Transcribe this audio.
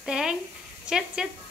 Teng, cet, cet.